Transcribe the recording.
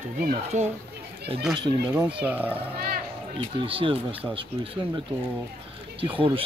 Το δούμε αυτό. Εντός των ημερών οι υπηρεσίες μας θα ασχοληθούν με το τι χώρους.